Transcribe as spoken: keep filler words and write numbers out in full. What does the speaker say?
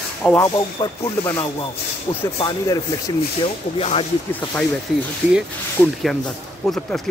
और वहाँ पर ऊपर कुंड बना हुआ हो, उससे पानी का रिफ्लेक्शन नीचे हो, क्योंकि आज भी इसकी सफाई वैसे ही होती है कुंड के अंदर। हो सकता है इसकी।